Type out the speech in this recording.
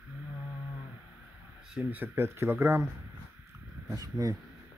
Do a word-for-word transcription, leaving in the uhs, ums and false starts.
семьдесят пять килограмм. Значит, мы